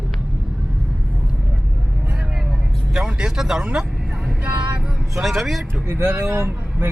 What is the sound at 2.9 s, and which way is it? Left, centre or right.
Speech, centre.